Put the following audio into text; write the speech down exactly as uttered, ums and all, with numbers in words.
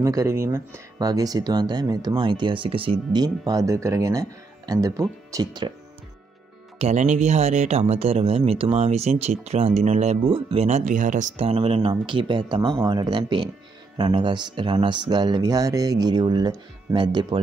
කරවීම වගේ සිතුවම් තමයි මෙතුමා ඓතිහාසික සිද්ධීන් පාදක කරගෙන ඇඳපු චිත්‍ර. කැලණි විහාරයට අමතරව මෙතුමා විසින් චිත්‍ර අඳිනු ලැබූ වෙනත් විහාරස්ථානවල නම් කිහිපයක් තමයි ඔයාලට දැන් පේන්නේ. රණගස් රණස්ගල්ල විහාරය, ගිරිඋල්ල මැද්දේ පොළ.